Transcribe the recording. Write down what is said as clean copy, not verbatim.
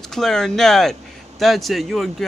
Clarinet. That's it. You're